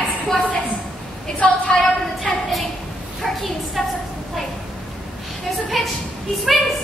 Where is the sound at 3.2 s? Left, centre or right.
Centre.